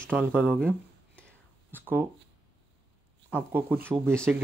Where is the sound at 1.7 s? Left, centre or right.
Right.